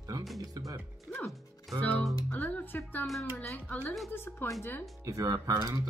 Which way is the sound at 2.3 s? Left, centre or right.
Left.